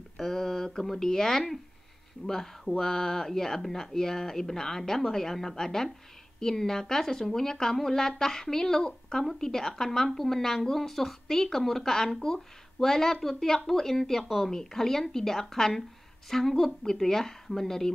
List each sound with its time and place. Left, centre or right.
0.2 s speech: centre